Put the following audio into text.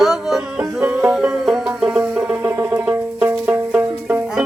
বন্ধু।